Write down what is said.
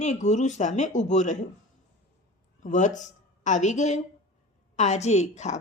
ગુરુ સામે ઊભો રહ્યો. વત્સ, આવી ગયો? આજે ખાવા.